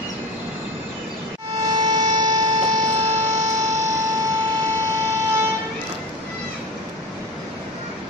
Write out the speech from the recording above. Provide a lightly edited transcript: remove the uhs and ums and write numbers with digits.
(no speech)